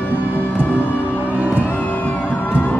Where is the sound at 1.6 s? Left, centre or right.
Left.